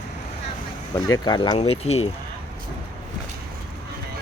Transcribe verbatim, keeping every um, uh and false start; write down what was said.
บรรยากาศหลังเวที